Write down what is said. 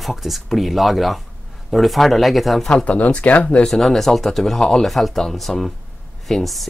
Faktisk blir lagra. Når du er ferdig å legge til de feltene du ønsker, det er jo ikke nødvendigvis alltid at du vil ha alle feltene som fins.